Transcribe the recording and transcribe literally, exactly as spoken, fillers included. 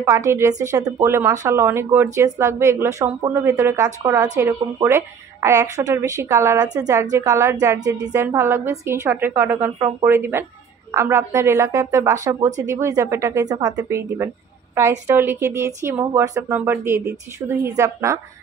Party ড্রেসের সাথে পরলে মাশাআল্লাহ অনেক গর্জিয়াস লাগবে। এগুলো সম্পূর্ণ ভেতরে কাজ করা আছে এরকম করে। আর একশোটার বেশি কালার আছে, যার যে কালার যার যে ডিজাইন ভালো লাগবে স্ক্রিনশট রেখে অর্ডার কনফার্ম করে দিবেন। আমরা আপনার এলাকায় আপনার বাসা পৌঁছে দিব, হিজাবের টাকা হিজাব হাতে পেয়ে দিবেন। প্রাইসটাও লিখে দিয়েছি, imo WhatsApp number দিয়ে দিচ্ছি। শুধু হিজাব না।